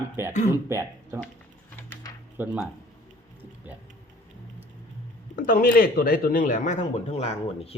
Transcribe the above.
38 08 เนาะ ส่วนมาก 18 มันต้องมีเลขตัวใดตัวหนึ่งแหละมาทั้งบนทั้งล่างงวดนี้คิด